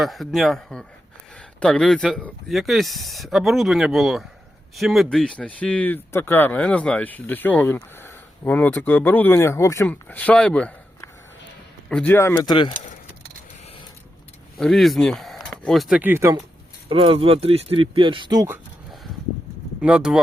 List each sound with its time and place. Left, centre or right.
0.0 s speech: centre
12.7 s speech: left
14.6 s speech: centre
16.9 s speech: right; by 20.1 s centre